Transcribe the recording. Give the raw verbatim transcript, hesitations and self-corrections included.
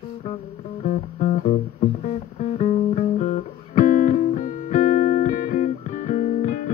(no speech)